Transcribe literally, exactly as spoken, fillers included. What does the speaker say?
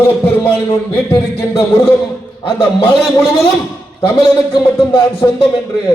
முருகப்பெருமானின் வீட்டிருக்கின்ற முருகன் அந்த மலை முழுவதும் தமிழனுக்கு மட்டும்தான் சொந்தம் என்று.